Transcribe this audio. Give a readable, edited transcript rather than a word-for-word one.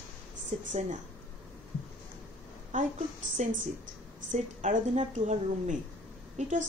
Saxena. I could sense it, said Aradhana to her roommate. It was